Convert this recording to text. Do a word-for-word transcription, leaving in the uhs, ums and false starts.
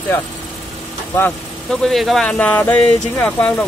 Vâng, thưa quý vị các bạn, đây chính là khoang động.